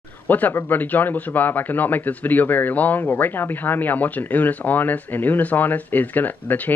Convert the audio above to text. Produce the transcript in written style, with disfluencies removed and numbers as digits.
What's up, everybody? Johnny Will Survive. I cannot make this video very long. Well, right now behind me, I'm watching Unus Annus, and Unus Annus is gonna, the